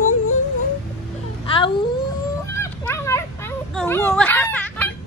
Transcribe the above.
Au.